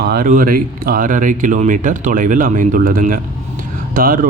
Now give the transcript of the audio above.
6.5 kilometre தொலைவில் அமைந்துள்ளதுங்க. தார்.